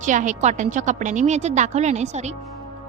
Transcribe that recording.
आहे कॉटनच्या कपड्याने. मी याच्यात दाखवलं नाही, सॉरी.